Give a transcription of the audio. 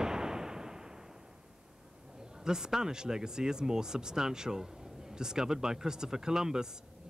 The Spanish legacy is more substantial. Discovered by Christopher Columbus,